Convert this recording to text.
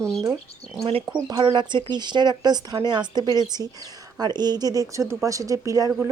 সুন্দর, মানে খুব ভালো লাগছে, কৃষ্ণের একটা স্থানে আসতে পেরেছি। আর এই যে দেখছো দুপাশে যে পিলারগুলো।